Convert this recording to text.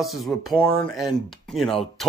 With porn and, you know,